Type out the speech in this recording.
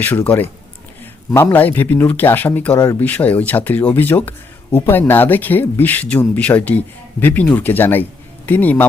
শুরু করে। মামলায় ভিপি নূরকে আসামি করার বিষয়ে ওই ছাত্রীর অভিযোগ, উপায় না দেখে ২০ জুন বিষয়টি ভিপি নূরকে জানাই। তিনি।